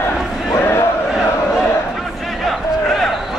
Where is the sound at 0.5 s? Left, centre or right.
Left.